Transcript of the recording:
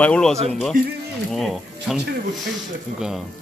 많이 올라와서 그런 거야? 기름이 주체를 못하겠어요. 그러니까.